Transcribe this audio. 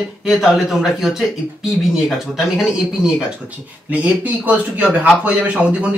তাহলে তোমরা কি হচ্ছে পিবি নিয়ে কাজ করতে, আমি এখানে এপি নিয়ে কাজ করছি। তাহলে AP equals to কি হবে? হাফ হয়ে যাবে সমদ্বিখণ্ডিত।